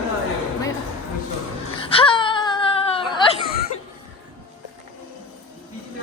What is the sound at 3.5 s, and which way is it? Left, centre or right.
Cough, left.